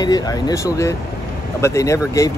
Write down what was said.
It, I initialed it, but they never gave